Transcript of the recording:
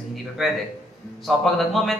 Hindi pa pwede. So, kapag nag-moment